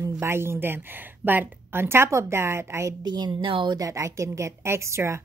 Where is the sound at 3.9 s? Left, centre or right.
Right.